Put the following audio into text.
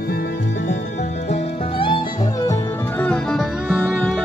(no speech)